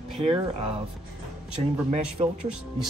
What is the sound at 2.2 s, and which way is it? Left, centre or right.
Speech, centre.